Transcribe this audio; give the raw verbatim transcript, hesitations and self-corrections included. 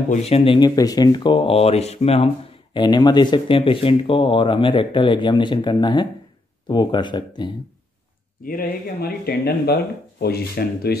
Position देंगे patient को और इसमें हम एनेमा दे सकते हैं पेशेंट को और हमें रेक्टल एग्जामिनेशन करना है तो वो कर सकते हैं। ये रहेगी हमारी ट्रेंडलनबर्ग पोजीशन। तो इस।